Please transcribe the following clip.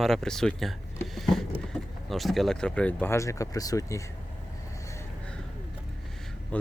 Присутня. Знову ж таки, електропривід багажника присутній.